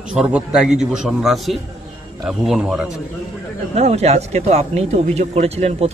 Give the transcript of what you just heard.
সর্বত্যাগী যুব সন্ন্যাসী ভুবন মহারাজকে। না, বলছি আজকে তো আপনিই তো অভিযোগ করেছিলেন।